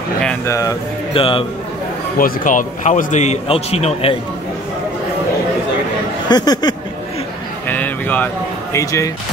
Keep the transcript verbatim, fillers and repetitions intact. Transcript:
And uh, the, what was it called? How was the El Chino egg? And we got A J.